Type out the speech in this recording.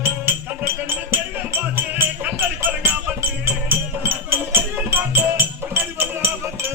கண்ட பெண்ணை தெருவில் பார்த்து கண்ணடிப்பதுங்க ஆபத்து. தெருவில் பார்த்து கண்ணடிப்பது ஆபத்து.